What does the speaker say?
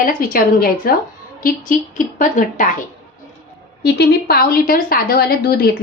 विचारून घ्यायचं की चीक कितपत घट्ट आहे. इथे मी पाव लिटर साधंवालं दूध घेतलं.